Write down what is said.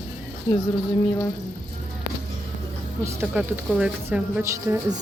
Не зрозуміла. Ось така тут колекція. Бачите,